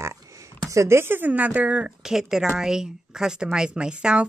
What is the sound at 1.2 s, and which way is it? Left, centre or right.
Speech, right.